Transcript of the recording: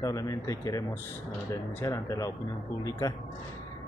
Lamentablemente queremos denunciar ante la opinión pública.